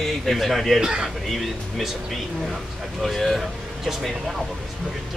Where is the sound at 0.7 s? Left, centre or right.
Centre.